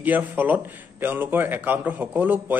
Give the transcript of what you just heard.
দিয়াৰ ফলত তেওঁলোকৰ একাউণ্টৰ সকলো।